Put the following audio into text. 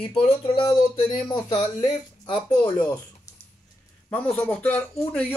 Y por otro lado tenemos a Lev Apolos. Vamos a mostrar uno y